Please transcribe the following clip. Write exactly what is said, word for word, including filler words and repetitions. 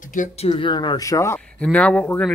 To get to here in our shop. And now what we're gonna